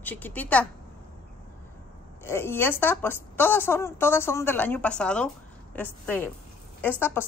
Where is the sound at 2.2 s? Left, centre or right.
Centre.